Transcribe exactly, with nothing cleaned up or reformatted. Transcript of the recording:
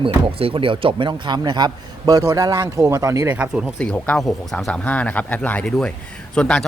หมื่นหกพัน ซื้อคนเดียวจบไม่ต้องค้ำนะครับ เบอร์โทรด้านล่างโทรมาตอนนี้เลยครับ ศูนย์ หก สี่ หก เก้า หก หก สาม สาม ห้า นะครับ add ไลน์ได้ด้วย ส่วนต่าง